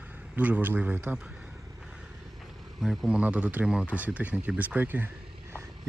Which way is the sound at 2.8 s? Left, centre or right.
Centre.